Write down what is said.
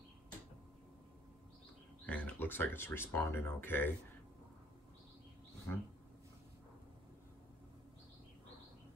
And it looks like it's responding okay.